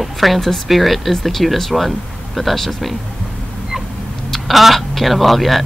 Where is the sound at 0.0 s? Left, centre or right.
Centre.